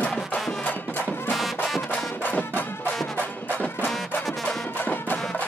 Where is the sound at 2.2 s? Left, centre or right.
Left.